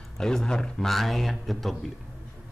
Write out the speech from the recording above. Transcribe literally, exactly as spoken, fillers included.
هيظهر معايا التطبيق.